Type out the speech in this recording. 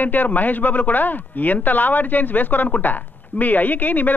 ఎన్టీఆర్, మహేష్ బాబులు కూడా ఎంత లావాటి చైన్స్ వేసుకోరనుకుంటా. మీ అయ్యకి నీ మీద.